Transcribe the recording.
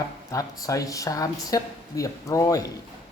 ตักใส่ชามเสร็จเรียบร้อย